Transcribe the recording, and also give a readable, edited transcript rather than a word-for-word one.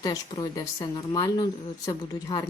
Теж пройде все нормально, це будуть гарні.